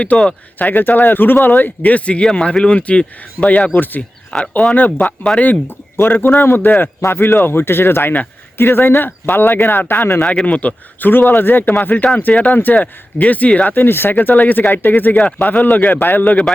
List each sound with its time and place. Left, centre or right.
0.0 s speech: left
0.6 s speech: left
4.7 s speech: left
7.1 s speech: left
10.4 s speech: left
11.1 s speech: left
13.7 s speech: left